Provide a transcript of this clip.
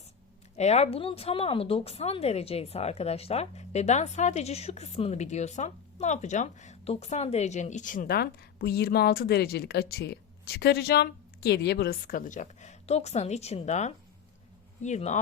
Eğer bunun tamamı 90 derece ise arkadaşlar ve ben sadece şu kısmını biliyorsam ne yapacağım? 90 derecenin içinden bu 26 derecelik açıyı çıkaracağım. Geriye burası kalacak. 90'ın içinden 26.